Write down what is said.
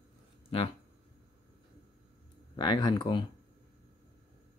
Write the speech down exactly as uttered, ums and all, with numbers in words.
Rồi. Vẽ cái hình con.